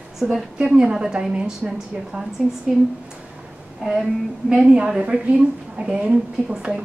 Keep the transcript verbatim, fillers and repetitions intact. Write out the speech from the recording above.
So they're giving you another dimension into your planting scheme. Um, many are evergreen. Again, people think